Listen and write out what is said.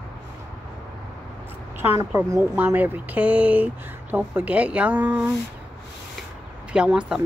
Trying to promote my Mary Kay. Don't forget, y'all. If y'all want some.